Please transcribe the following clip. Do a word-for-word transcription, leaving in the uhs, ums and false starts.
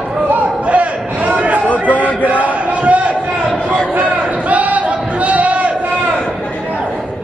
Go, get up.